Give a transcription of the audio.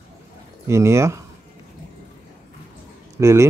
Ini ya, lilin.